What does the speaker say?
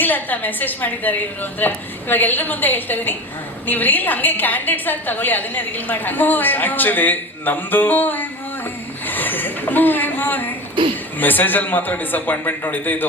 Reel ಅಂತ message ಮಾಡಿದ್ದಾರೆ ಇವರು. ಅಂದ್ರೆ ಇವಾಗ ಎಲ್ಲರ ಮುಂದೆ ಹೇಳ್ತಾ ಇದೀನಿ, ನೀವು ರೀಲ್ ಹಂಗೆ ಕ್ಯಾಂಡಿಡೇಟ್ಸ್ ಆಗಿ ತಗೊಳ್ಳಿ, ಅದನ್ನೇ ರೀಲ್ ಮಾಡಿ ಹಾಕಿ. ಆಕ್ಚುಲಿ ನಮ್ದು ಮೋಯ್ ಮೋಯ್ ಮೋಯ್ ಮೋಯ್. ಮೆಸೇಜ್ ಅಲ್ಲಿ ಮಾತ್ರ ಡಿಸಪಾಯಿಂಟ್ಮೆಂಟ್ ನೋಡಿದ್ದೆ ಇದು.